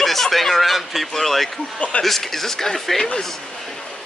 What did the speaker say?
This thing around, people are like, is this guy famous?